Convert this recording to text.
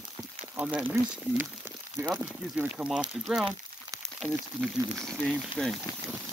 On that new ski, the other ski is going to come off the ground and it's going to do the same thing.